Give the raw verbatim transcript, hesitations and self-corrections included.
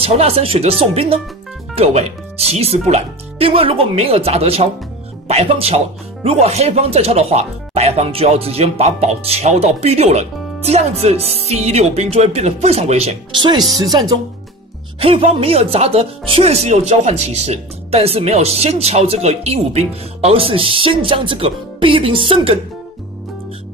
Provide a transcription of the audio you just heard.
乔纳森选择送兵呢？各位，其实不然，因为如果米尔扎德敲，白方敲，如果黑方再敲的话，白方就要直接把宝敲到 B 六了，这样子 C 六兵就会变得非常危险。所以实战中，黑方米尔扎德确实有交换骑士，但是没有先敲这个一五兵，而是先将这个 B 兵生根。